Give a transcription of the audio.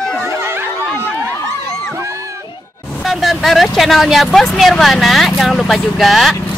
Tonton terus channelnya Bos Nirwana. Jangan lupa juga.